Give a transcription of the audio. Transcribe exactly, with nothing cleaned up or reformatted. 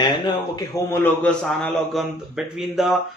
Okay, homologous, analogous between the.